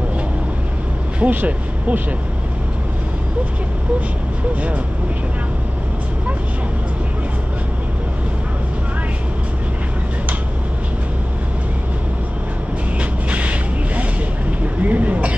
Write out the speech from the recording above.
Push it, push it. Push it, push it, push it. Yeah, push it. Push it. Exit through the rear door.